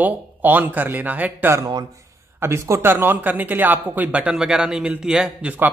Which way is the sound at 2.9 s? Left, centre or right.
Right.